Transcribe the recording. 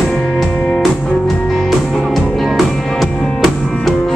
(no speech)